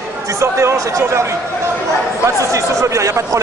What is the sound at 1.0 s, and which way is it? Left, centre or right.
Speech, right.